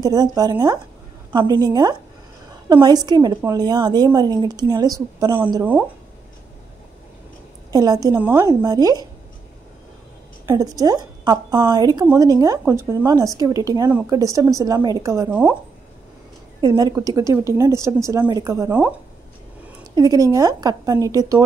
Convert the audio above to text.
தெரியுதா பாருங்கள். அப்படி நீங்கள் நம்ம ஐஸ்கிரீம் எடுப்போம் இல்லையா, அதே மாதிரி நீங்கள் எடுத்தீங்கனாலே சூப்பராக வந்துடும். எல்லாத்தையும் நம்ம இது மாதிரி எடுத்துகிட்டு எடுக்கும் போது நீங்கள் கொஞ்சம் கொஞ்சமாக நசுக்கி விட்டுட்டிங்கன்னா நமக்கு டிஸ்டர்பன்ஸ் இல்லாமல் எடுக்க வரும். இது மாதிரி குத்தி குத்தி விட்டிங்கன்னா டிஸ்டர்பன்ஸ் இல்லாமல் எடுக்க வரும். இதுக்கு நீங்கள் கட் பண்ணிவிட்டு தோல்.